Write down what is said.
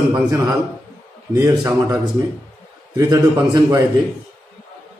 Function hall near Shama talkies में 3:30 function को आए थे।